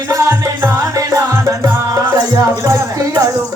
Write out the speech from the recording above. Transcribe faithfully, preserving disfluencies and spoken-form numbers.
நானே நானே நானே. பட்சிகளும்.